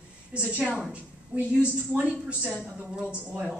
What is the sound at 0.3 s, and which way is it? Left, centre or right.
A woman's voice, centre.